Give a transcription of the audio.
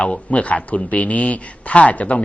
เมื่อขาดทุนปีนี้ถ้าจะต้อง